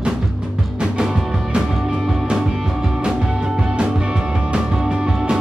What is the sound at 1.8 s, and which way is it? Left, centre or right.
Music, centre.